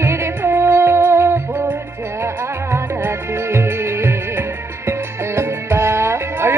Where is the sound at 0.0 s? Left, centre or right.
Right.